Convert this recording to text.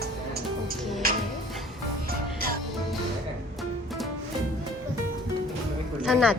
โอเค ถนัด